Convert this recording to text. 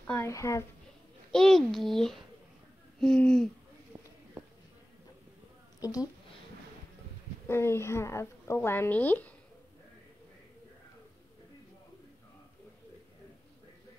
I have Iggy. Iggy. I have Lemmy.